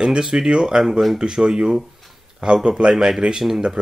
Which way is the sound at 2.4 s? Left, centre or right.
Right.